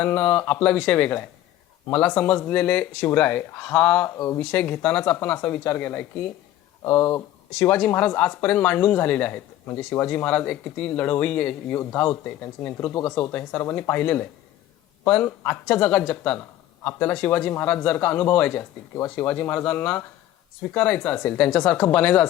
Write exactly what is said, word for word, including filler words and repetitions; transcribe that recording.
पण अ, आपला विषय वेगळा आहे. मला समजलेले शिवराय हा अ, विषय घेतानाच आपण असा विचार केला आहे की अ, शिवाजी महाराज आजपर्यंत मांडून झालेले आहेत. म्हणजे शिवाजी महाराज एक किती लढवय्ये योद्धा होते, त्यांचं नेतृत्व कसं होतं हे सर्वांनी पाहिलेलं आहे. पण आजच्या जगात जगताना आपल्याला शिवाजी महाराज जर का अनुभवायचे असतील किंवा शिवाजी महाराजांना स्वीकारायचं असेल, त्यांच्यासारखं बनायचं.